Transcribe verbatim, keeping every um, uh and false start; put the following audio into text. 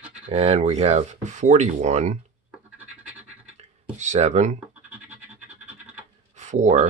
And we have forty-one, seven, four.